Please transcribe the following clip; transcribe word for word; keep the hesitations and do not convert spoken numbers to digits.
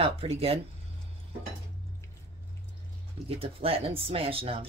Out pretty good. You get to flatten and smash now.